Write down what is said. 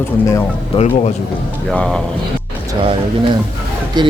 좋네요. 넓어가지고. 야. 자, 여기는 코끼리.